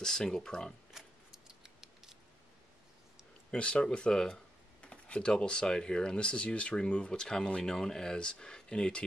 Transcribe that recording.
The single prong. We're going to start with the double side here, and this is used to remove what's commonly known as an AT.